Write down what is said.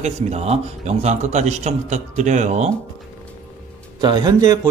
하겠습니다. 영상 끝까지 시청 부탁드려요. 자, 현재